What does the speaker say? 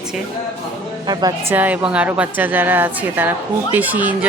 আর বাচ্চা এবং আরও বাচ্চা যারা আছে তারা খুব বেশি এনজয়।